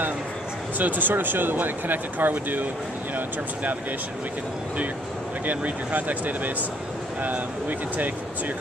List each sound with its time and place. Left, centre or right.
0.7 s speech: right
5.5 s speech: right